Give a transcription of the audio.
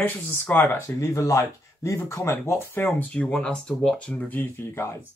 Make sure to subscribe, actually, leave a like, leave a comment. What films do you want us to watch and review for you guys?